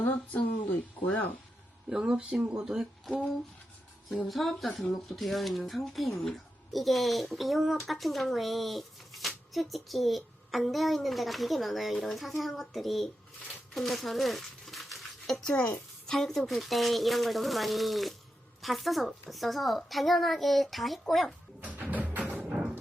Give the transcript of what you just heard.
면허증도 있고요. 영업신고도 했고 지금 사업자 등록도 되어 있는 상태입니다. 이게 미용업 같은 경우에 솔직히 안 되어 있는 데가 되게 많아요. 이런 사세한 것들이. 근데 저는 애초에 자격증 볼 때 이런 걸 너무 많이 봤어서 당연하게 다 했고요.